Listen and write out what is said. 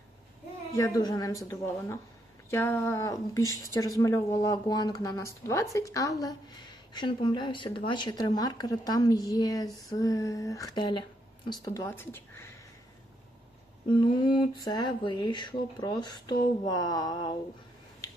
Я дуже ним задоволена. Я в більшості розмальовувала Гуангна на 120, але, якщо не помиляюся, 2 чи 3 маркери там є з Хтеля на 120. Ну, це вийшло просто вау.